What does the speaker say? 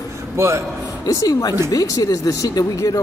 But it seems like the big shit is the shit that we get.